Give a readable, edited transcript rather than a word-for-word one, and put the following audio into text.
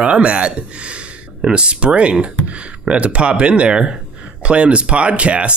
I'm at in the spring. I'm gonna have to pop in there, play him this podcast.